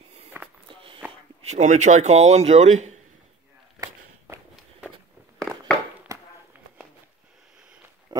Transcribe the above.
Want me to try calling Jody?